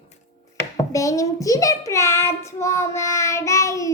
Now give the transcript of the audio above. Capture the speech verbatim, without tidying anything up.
Benimki de platformlarda.